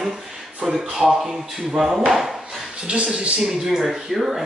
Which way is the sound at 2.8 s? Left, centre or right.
Right.